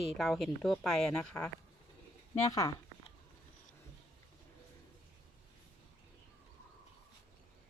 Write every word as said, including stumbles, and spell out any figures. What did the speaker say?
เราเห็นทั่วไปอะนะคะ เนี่ยค่ะ